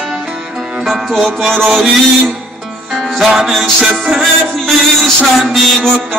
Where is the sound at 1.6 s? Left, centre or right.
Centre.